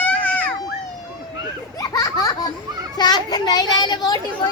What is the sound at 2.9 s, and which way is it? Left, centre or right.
Children playing, left.